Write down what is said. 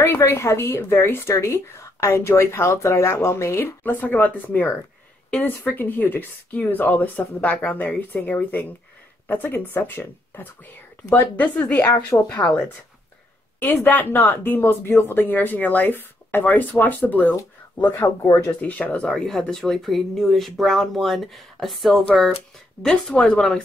Very, very heavy, very sturdy. I enjoy palettes that are that well made. Let's talk about this mirror. It is freaking huge. Excuse all this stuff in the background there. You're seeing everything. That's like Inception. That's weird. But this is the actual palette. Is that not the most beautiful thing you've ever seen in your life? I've already swatched the blue. Look how gorgeous these shadows are. You have this really pretty nudish brown one, a silver. This one is what I'm